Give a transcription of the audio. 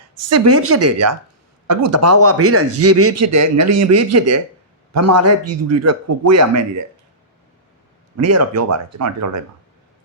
စစ်ဘေးဖြစ်တယ်ဗျာ။အခုသဘာဝဘေးဒဏ်ရေဘေးဖြစ်တယ်ငလျင်ဘေးဖြစ်တယ်ဗမာလဲပြည်သူတွေအတွက်ခိုကိုးရမဲ့နေတဲ့မနေ့ကတော့ပြောပါတယ်ကျွန်တော်တက်တော့လိုက်ပါ။